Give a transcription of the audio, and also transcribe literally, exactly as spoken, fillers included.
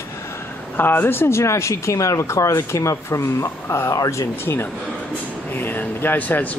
Uh, this engine actually came out of a car that came up from uh, Argentina, and the guys had some